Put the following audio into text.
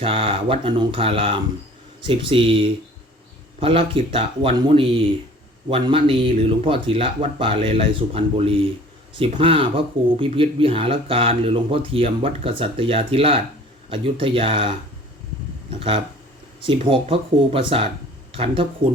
ชาวัดอนงคาราม 14 พระลักขิตะวันมุนี วันมณีหรือหลวงพ่อธีระวัดป่าเลไลสุพรรณบุรี 15 พระครูพิพิธวิหารการหรือหลวงพ่อเทียมวัดกษัตยาธิราชอยุธยา นะครับ 16 พระครูประสาทขันธคุณ